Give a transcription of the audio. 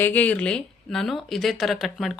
ಹೇಗೆ ಇರಲಿ, ನಾನು ಇದೇ ಥರ ಕಟ್ ಮಾಡಿ.